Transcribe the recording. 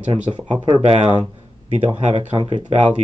In terms of upper bound, we don't have a concrete value.